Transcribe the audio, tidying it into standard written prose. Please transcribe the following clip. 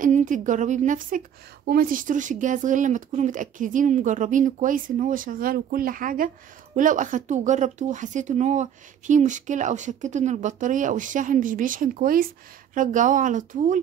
ان انت تجربيه بنفسك، وما تشتروش الجهاز غير لما تكونوا متأكدين ومجربينه كويس ان هو شغال وكل حاجة. ولو اخدتوه وجربتوه وحسيتوا ان هو فيه مشكلة أو شكيتوا ان البطارية أو الشاحن مش بيشحن كويس، رجعوه على طول.